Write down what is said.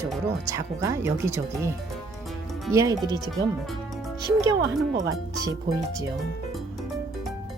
적으로 자구가 여기저기 이 아이들이 지금 힘겨워하는 것 같이 보이지요.